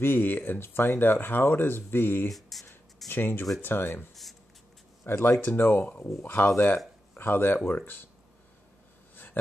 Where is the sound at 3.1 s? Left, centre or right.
Left.